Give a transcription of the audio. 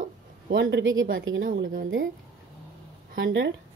1 ருபிக்கு பார்த்தீங்கன்னா உங்களுக்கு வந்து 100.